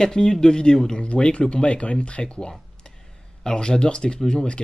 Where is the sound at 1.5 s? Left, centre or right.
Left.